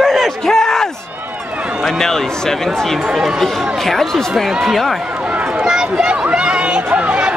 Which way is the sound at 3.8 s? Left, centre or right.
Centre.